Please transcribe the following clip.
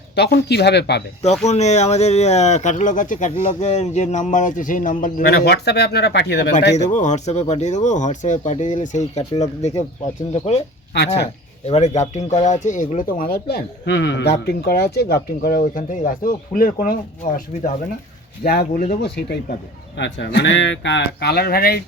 তখন কিভাবে পাবে? তখন আমাদের ক্যাটালগ আছে, ক্যাটালগের যে নাম্বার আছে সেই নাম্বার মানে হোয়াটসঅ্যাপে আপনারা পাঠিয়ে দেবেন, তাই তো? পাঠিয়ে দেবো, হোয়াটসঅ্যাপে পাঠিয়ে দেবো। হোয়াটসঅ্যাপে পাঠিয়ে দিলে সেই ক্যাটালগ দেখে পছন্দ করে। হ্যাঁ, এবারে গ্রাফটিং করা আছে, এগুলো তো mother plant, grafting করা আছে, গ্রাফটিং করা ওইখান থেকে গাছ দেবো, ফুলের কোনো অসুবিধা হবে না, যা বলে দেবো সেটাই পাবে। আচ্ছা, মানে কালার ভ্যারাইটি।